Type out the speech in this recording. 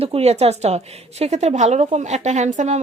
Courier চার্জটা হয়। সেক্ষেত্রে ভালো রকম একটা হ্যান্ডসাম।